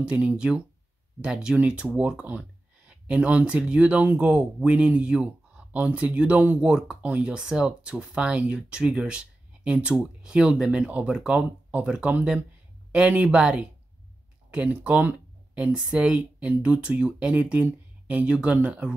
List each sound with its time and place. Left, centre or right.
0.0 s speech: centre